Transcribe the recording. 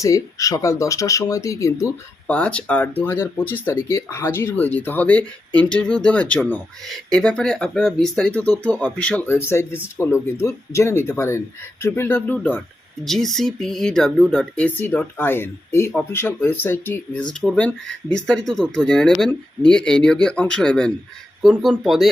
সকাল 10টার সময়তেই কিন্তু 5/8/2025 তারিখে হাজির হয়ে যেতে হবে ইন্টারভিউ দেওয়ার জন্য। এ ব্যাপারে আপনারা বিস্তারিত তথ্য official website visit করলেও কিন্তু জেনে নিতে পারেন। www.gcpew.ac.in এই অফিসিয়াল ওয়েবসাইটটি ভিজিট করবেন, বিস্তারিত তথ্য জেনে নেবেন, নিয়ে এই নিয়োগে অংশ নেবেন। কোন কোন পদে।